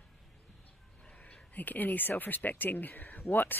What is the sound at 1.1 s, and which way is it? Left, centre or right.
Speech, left.